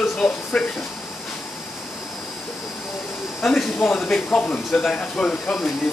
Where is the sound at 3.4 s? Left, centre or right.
Centre.